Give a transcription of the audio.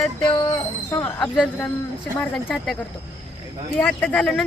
तो अफजल खान महाराजांची हत्या करतो. ती हत्या झाल्यानंतर.